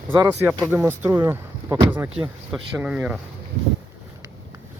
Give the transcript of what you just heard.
Зараз я продемонструю показники товщиноміра.